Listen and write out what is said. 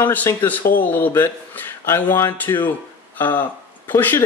Countersink this hole a little bit. I want to push it